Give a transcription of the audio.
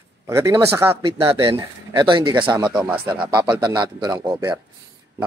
Pagdating naman sa cockpit natin, eto hindi kasama to, master ha. Papalitan natin to ng cover.